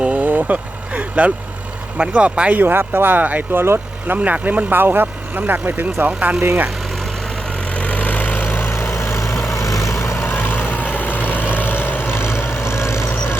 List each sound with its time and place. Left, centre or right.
0.1 s vehicle: right
2.0 s speech: right
2.6 s speech: right
3.5 s speech: right
4.2 s speech: right
7.7 s vehicle: left
8.4 s vehicle: left
9.5 s vehicle: left
10.2 s vehicle: left
10.7 s vehicle: right
10.9 s vehicle: left